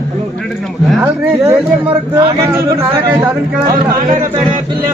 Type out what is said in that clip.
ಹೇಳ್ರಿ ನಮ್ಗೆ. ಅಲ್ರಿ, ಜೆ ಮಾರ್ಕ್ ಅದನ್ನ ಕೇಳ.